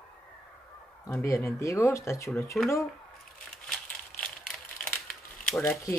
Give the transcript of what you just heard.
También en Digo, está chulo, chulo. Por aquí.